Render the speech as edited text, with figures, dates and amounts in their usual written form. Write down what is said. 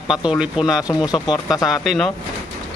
Patuloy po na sumusuporta sa atin, no?